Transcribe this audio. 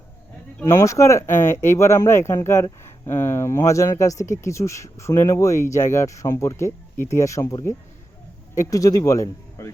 নমস্কার, এইবার আমরা এখানকার মহাজনের কাছ থেকে কিছু শুনে নেব এই জায়গার সম্পর্কে, ইতিহাস সম্পর্কে একটু যদি বলেন।